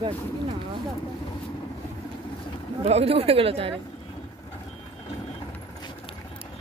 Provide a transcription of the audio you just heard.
ଭାଉଜ ଗୋଟେ ଗଲା ଚାରେ।